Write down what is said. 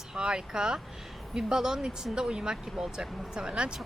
Harika. Bir balonun içinde uyumak gibi olacak muhtemelen. Çok